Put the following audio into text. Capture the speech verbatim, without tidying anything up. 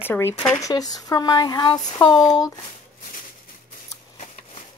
It's a repurchase for my household.